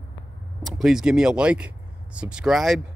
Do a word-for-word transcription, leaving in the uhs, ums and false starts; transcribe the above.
Please give me a like, subscribe.